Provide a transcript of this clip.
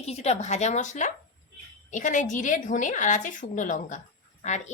কিছুটা ভাজা মশলা, এখানে জিরে, ধনে আর আছে শুকনো লঙ্কা। আর